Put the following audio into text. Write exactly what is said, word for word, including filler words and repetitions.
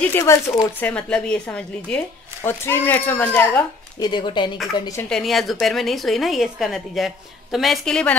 Vegetables oats है, मतलब ये समझ लीजिए, और थ्री मिनट्स में बन जाएगा। ये देखो टैनी की कंडीशन, टैनी आज दोपहर में नहीं सोई ना, ये इसका नतीजा है। तो मैं इसके लिए बना।